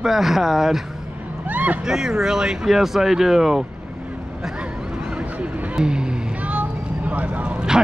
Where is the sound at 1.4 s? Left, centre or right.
Centre.